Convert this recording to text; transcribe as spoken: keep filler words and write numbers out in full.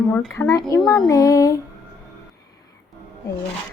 মোৰ খানা ইমানেই। এয়া।